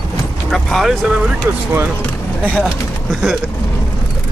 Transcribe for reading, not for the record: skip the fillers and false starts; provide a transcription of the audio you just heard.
Kapal ist aber rückwärts fahren. Ja.